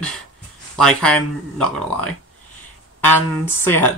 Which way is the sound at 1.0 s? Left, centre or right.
Centre.